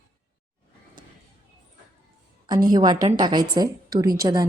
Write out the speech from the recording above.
आणि हे वाटण टाकायचं आहे तुरीच्या दाणे.